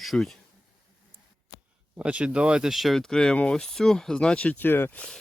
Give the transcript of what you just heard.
Чуть. Значить, давайте ще відкриємо ось цю. Значить,